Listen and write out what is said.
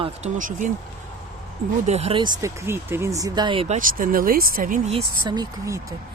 Тому що він буде гризти квіти. Він з'їдає, бачите, не листя, він їсть самі квіти.